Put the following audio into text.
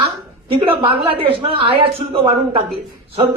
तिकडं बांगलादेशनं आयात शुल्क वाढवून टाकले.